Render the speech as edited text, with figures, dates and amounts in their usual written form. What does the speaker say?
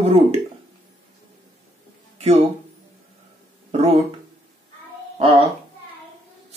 Root of.